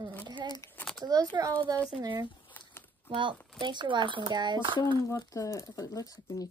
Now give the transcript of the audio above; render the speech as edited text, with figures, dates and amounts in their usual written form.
Okay, so those were all those in there. Well, thanks for watching, guys. Well, show them what it looks like when you